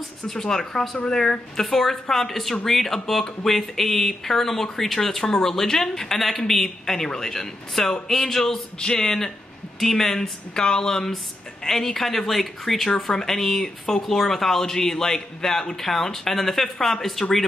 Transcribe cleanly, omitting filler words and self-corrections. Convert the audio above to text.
Since there's a lot of crossover there. The fourth prompt is to read a book with a paranormal creature that's from a religion, and that can be any religion. So angels, jinn, demons, golems, any kind of like creature from any folklore, mythology, like that would count. And then the fifth prompt is to read a